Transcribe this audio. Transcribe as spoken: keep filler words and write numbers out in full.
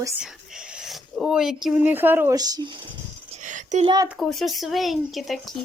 Ой, які вони хороші. Телятко, ось свиньки такі.